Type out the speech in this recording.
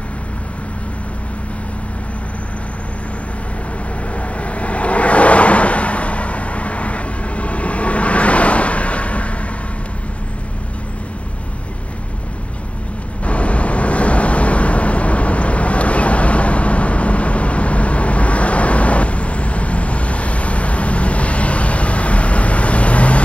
(no speech)